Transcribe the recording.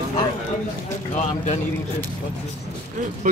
No, I'm done eating chips. Fuck this.